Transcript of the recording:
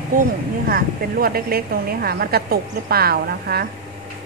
กุ้งนี่ค่ะ เป็นลวดเล็กๆตรงนี้ค่ะ มันกระตุกหรือเปล่านะคะ